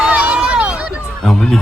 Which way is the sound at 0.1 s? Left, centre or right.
Right.